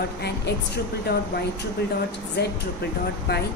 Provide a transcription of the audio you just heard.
And x triple dot, y triple dot, z triple dot by